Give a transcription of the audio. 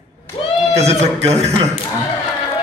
Because it's a gun.